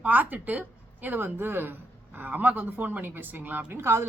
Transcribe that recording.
பார்த்துட்டு இதை வந்து அம்மாவுக்கு வந்து ஃபோன் பண்ணி பேசுவீங்களா அப்படின்னு காதில்.